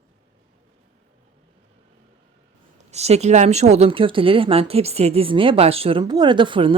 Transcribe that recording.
Şekil vermiş olduğum köfteleri hemen tepsiye dizmeye başlıyorum. Bu arada fırını